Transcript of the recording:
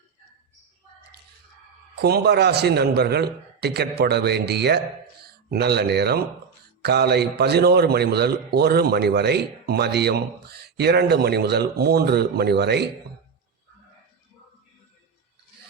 கும்பராசி நண்பர்கள் டிக்கெட் போட வேண்டிய நல்ல நேரம் காலை 11 மணி முதல் 1 மணி வரை, மதியம் 2 மணி முதல் 3 மணி வரை.